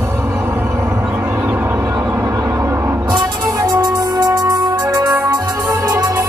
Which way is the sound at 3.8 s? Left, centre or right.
Right.